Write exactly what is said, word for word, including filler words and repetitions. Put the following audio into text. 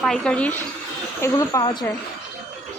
পাইকারির এগুলো পাওয়া যায়।